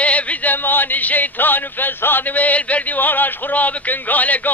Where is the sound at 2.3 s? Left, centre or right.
Left.